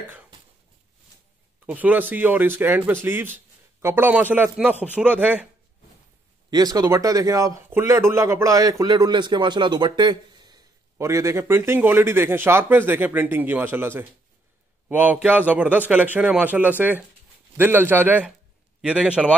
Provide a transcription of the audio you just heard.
खूबसूरत सी, और इसके एंड पे स्लीव्स। कपड़ा माशाल्लाह इतना खूबसूरत है। ये इसका दुपट्टा देखें आप, खुले डुल्ला कपड़ा है, खुले डुल्ले इसके माशाल्लाह दुपट्टे। और ये देखें प्रिंटिंग क्वालिटी देखें, शार्पनेस देखें प्रिंटिंग की माशाल्लाह से। वाह क्या ज़बरदस्त कलेक्शन है माशाल्लाह से, दिल ललचा जाए। ये देखें शलवार।